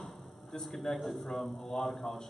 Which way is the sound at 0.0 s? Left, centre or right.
Centre.